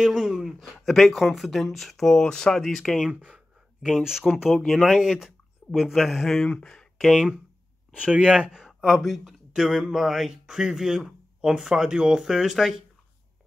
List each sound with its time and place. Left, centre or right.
0.0 s a sound: centre
0.8 s speech: centre
2.6 s speech: centre
3.3 s a sound: centre
4.2 s speech: centre
6.4 s speech: centre
7.0 s speech: centre
8.0 s speech: right
8.6 s speech: centre